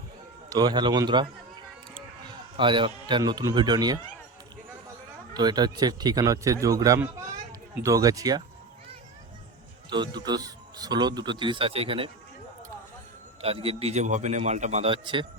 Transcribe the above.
তো হ্যালো বন্ধুরা, আজ একটা নতুন ভিডিও নিয়ে। তো এটা হচ্ছে ঠিকানা হচ্ছে জৌগ্রাম দোগাছিয়া। তো 2:16 2:30 আছে এখানে। তো আজকে ডিজে ভবেনে মালটা বাঁধা হচ্ছে।